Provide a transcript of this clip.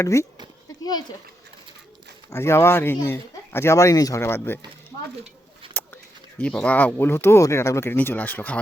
কাটবি? তো কি হয়েছে? আজকে আবার এই নিয়ে ঝগড়া বাঁধবে। ই বাবা, ওল হতো, ওদের ডাটাগুলো কেটে নিয়ে চলে আসলো খাওয়া।